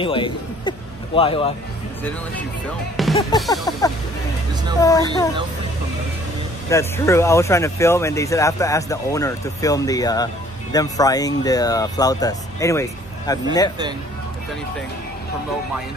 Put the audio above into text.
Anyway, why? They didn't let you film. There's no free promotion. That's true. I was trying to film and they said I have to ask the owner to film them frying the flautas. Anyways, if anything, promote my